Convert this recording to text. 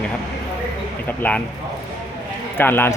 นะครับ นี่ครับลาน ก้านลาน